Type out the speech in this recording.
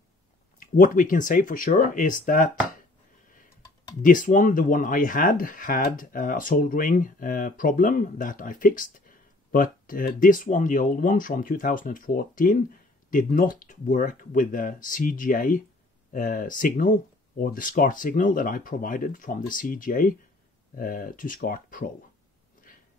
What we can say for sure is that this one, the one I had, had a soldering problem that I fixed. But this one, the old one from 2014, did not work with the CGA signal or the SCART signal that I provided from the CGA to SCART Pro.